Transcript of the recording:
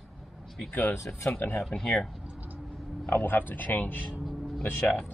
Because if something happened here, I will have to change the shaft.